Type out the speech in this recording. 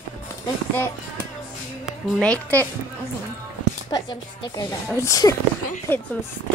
Lift it. Make it. Put some stickers on. Put some.